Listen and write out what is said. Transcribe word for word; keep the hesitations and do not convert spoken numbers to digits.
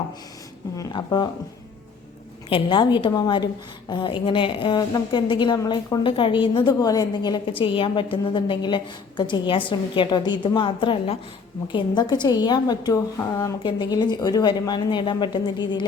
അപ്പോൾ എല്ലാ വീട്ടമ്മമാരും ഇങ്ങനെ നമുക്ക് എന്തെങ്കിലും നമ്മളെ കൊണ്ട് കഴിയുന്നത് പോലെ എന്തെങ്കിലുമൊക്കെ ചെയ്യാൻ പറ്റുന്നതുണ്ടെങ്കിൽ ഒക്കെ ചെയ്യാൻ ശ്രമിക്കുക കേട്ടോ. അത് ഇത് മാത്രമല്ല, നമുക്ക് എന്തൊക്കെ ചെയ്യാൻ പറ്റുമോ, നമുക്ക് എന്തെങ്കിലും ഒരു വരുമാനം നേടാൻ പറ്റുന്ന രീതിയിൽ.